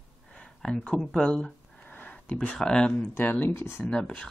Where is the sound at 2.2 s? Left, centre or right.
Centre.